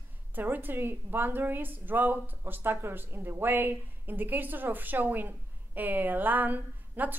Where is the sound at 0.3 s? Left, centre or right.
Right.